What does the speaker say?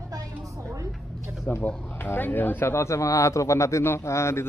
Tayong Seoul. Saan po? Ayan. Shout out sa mga tropa natin, no? Dito.